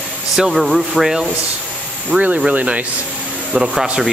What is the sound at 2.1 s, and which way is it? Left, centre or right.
Speech, right.